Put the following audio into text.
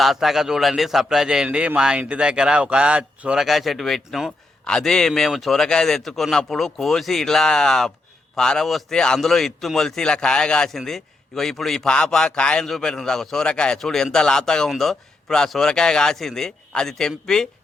Last దాకా చూడండి, subscribe చేయండి. మా ఇంటి దగ్గర ఒక సొరకాయ చెట్టు పెట్టినాం. అది మేము సొరకాయ తెచ్చుకున్నప్పుడు కోసి ఇలా పారవస్తే అందులో ఇత్తు మొలిచి ఇలా కాయ కాసింది. ఇగో ఇప్పుడు ఈ పాప కాయను చూపెడుతుంది. నాకు సొరకాయ చూడు ఎంత లాతగా ఉందో. ఇప్పుడు ఆ సొరకాయ కాసింది, అది తెంపి.